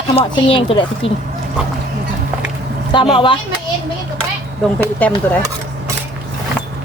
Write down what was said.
เหมาะจะแยงตัวแหละที่จริง ตามเหมาะวะ ดงไปอีแต้มตัวใด